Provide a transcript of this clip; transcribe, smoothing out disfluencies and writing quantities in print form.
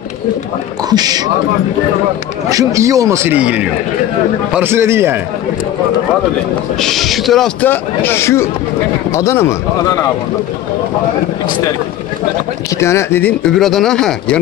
Kuşun iyi olmasıyla ilgileniyor. Parasıyla değil yani. Şu tarafta şu Adana mı? Adana abi onlar. İkisi de erkek. İki tane dediğin öbür Adana ha.